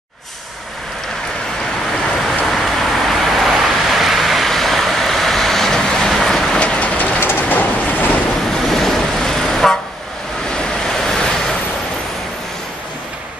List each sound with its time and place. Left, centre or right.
2.1 s vehicle: centre
6.6 s train: left
7.2 s train: left
8.5 s vehicle: centre